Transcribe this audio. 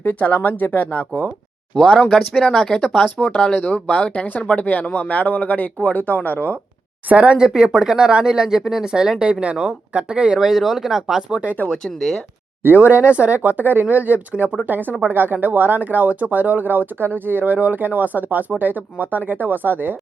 చాలా మంది చెప్పారు నాకు. వారం గడిచిపోయినా నాకైతే పాస్పోర్ట్ రాలేదు. బాగా టెన్షన్ పడిపోయాను. మా మేడం వాళ్ళు కూడా ఎక్కువ అడుగుతా ఉన్నారు. సరే అని చెప్పి ఎప్పటికైనా రానీలే అని చెప్పి నేను సైలెంట్ అయిపోయినాను. కరెక్ట్గా 25 రోజులకి నాకు పాస్పోర్ట్ అయితే వచ్చింది. ఎవరైనా సరే కొత్తగా రెన్యువల్ చేయించుకునేప్పుడు టెన్షన్ పడకాకండి. వారానికి రావచ్చు, 10 రోజులకి రావచ్చు, కానీ 20 రోజులకైనా వస్తుంది పాస్పోర్ట్ అయితే, మొత్తానికైతే వస్తుంది.